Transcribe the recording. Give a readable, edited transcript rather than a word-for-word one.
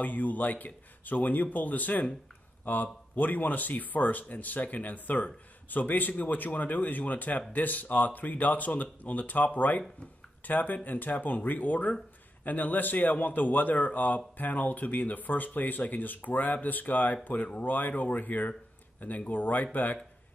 You like it. So when you pull this in, what do you want to see first and second and third? So basically what you want to do is you want to tap this three dots on the top right, tap it and tap on reorder. And then let's say I want the weather panel to be in the first place. I can just grab this guy, put it right over here, and then go right back.